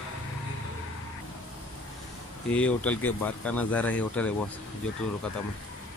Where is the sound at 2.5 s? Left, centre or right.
Centre.